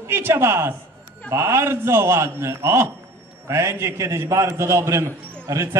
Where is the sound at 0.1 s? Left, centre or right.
Right.